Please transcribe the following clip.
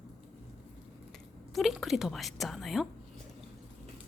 뿌링클이 더 맛있지 않아요?